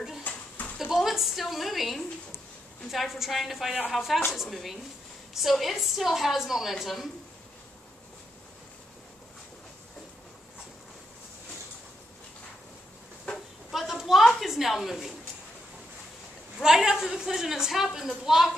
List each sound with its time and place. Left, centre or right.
0.2 s children playing: left
0.7 s a woman's voice: centre
13.7 s a sound: centre
16.6 s a woman's voice: centre